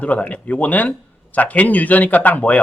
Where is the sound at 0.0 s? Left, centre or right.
Centre.